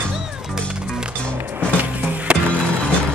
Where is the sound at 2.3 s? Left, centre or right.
Right.